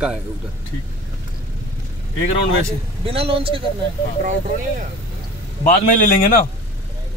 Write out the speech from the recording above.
का है उधर। ठीक, एक राउंड वैसे बिना लॉन्च के करना है। बाद में ले लेंगे ना।